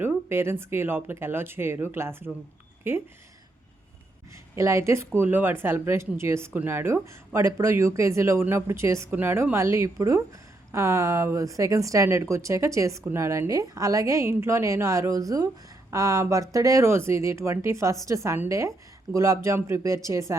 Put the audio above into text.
పేరెంట్స్కి లోపలికి అలౌ చేయరు క్లాస్ రూమ్కి. ఇలా అయితే స్కూల్లో వాడు సెలబ్రేషన్ చేసుకున్నాడు. వాడు ఎప్పుడో యూకేజీలో ఉన్నప్పుడు చేసుకున్నాడు, మళ్ళీ ఇప్పుడు సెకండ్ స్టాండర్డ్కి వచ్చాక చేసుకున్నాడండి. అలాగే ఇంట్లో నేను ఆ రోజు బర్త్డే రోజు, ఇది 21st Sunday, gulab jam prepare చేశాను.